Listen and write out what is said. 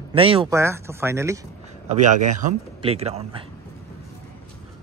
नहीं हो पाया। तो फाइनली अभी आ गए हम प्लेग्राउंड में।